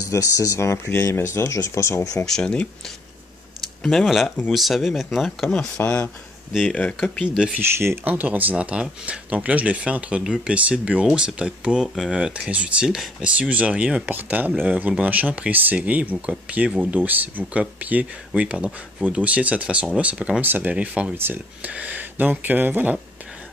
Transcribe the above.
MS-DOS 6 vers un plus vieil MS-DOS, je sais pas si ça va fonctionner. Mais voilà, vous savez maintenant comment faire des copies de fichiers entre ordinateurs. Donc là, je l'ai fait entre deux PC de bureau, c'est peut-être pas très utile. Mais si vous auriez un portable, vous le branchez en pré-série, vous copiez vos dossiers, vous copiez, oui, pardon, vos dossiers de cette façon-là, ça peut quand même s'avérer fort utile. Donc voilà.